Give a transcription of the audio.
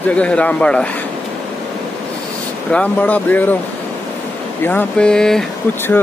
जगह है रामबाड़ा। रामबाड़ा आप देख रहे हो, यहाँ पे कुछ।